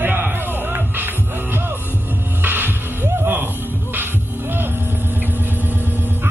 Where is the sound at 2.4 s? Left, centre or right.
Right.